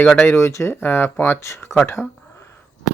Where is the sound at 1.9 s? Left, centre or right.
Left.